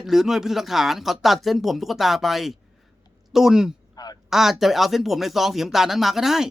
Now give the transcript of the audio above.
หรือหน่วยพิสูจน์หลักฐานเขาตัดเส้นผมตุ๊กตาไป ตุน อาจจะไปเอาเส้นผมในซองสีน้ำตาลนั้นมาก็ได้